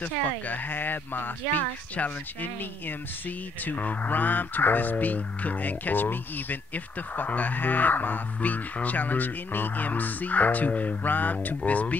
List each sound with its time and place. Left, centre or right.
0.0 s speech: left
2.0 s speech: left